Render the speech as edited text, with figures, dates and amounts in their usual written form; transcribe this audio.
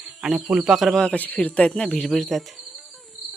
आणि फुलपाखरं बघा कशी फिरतायत ना, भिरभिरतायत.